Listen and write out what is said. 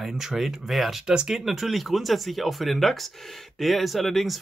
Ein Trade wert. Das geht natürlich grundsätzlich auch für den DAX. Der ist allerdings,